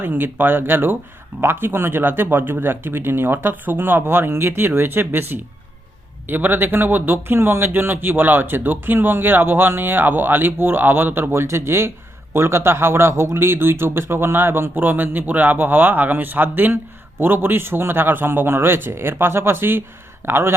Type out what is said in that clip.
ইঙ্গিত পাওয়া গেলেও বাকি কোনো জেলাতে বজ্রবিদ্যুৎ অ্যাক্টিভিটি নেই, অর্থাৎ শুকনো আবহাওয়ার ইঙ্গিতই রয়েছে বেশি। এবারে দেখে নেব দক্ষিণবঙ্গের জন্য কি বলা হচ্ছে। দক্ষিণবঙ্গের আবহাওয়া নিয়ে আলিপুর আবহাওয়া দপ্তর বলছে যে কলকাতা, হাওড়া, হুগলি, 2 24 পরগনা এবং পূর্ব মেদিনীপুরের আবহাওয়া আগামী 7 দিন পুরোপুরি শুকনো থাকার সম্ভাবনা রয়েছে। এর পাশাপাশি আরও।